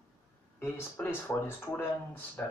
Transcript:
Is please for the students that.